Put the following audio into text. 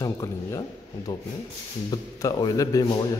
Qilingan, удобный. Bitta oila bemalol.